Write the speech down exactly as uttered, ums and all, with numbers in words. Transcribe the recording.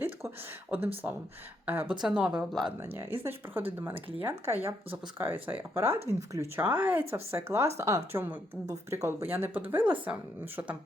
Влітку, одним словом, е, бо це нове обладнання. І, значить, приходить до мене клієнтка, я запускаю цей апарат, він включається, все класно. А, в чому був прикол? Бо я не подивилася, що там.